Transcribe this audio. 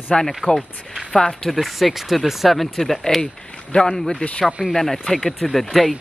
Designer coats, 5 to the 6 to the 7 to the 8. Done with the shopping, then I take it to the date.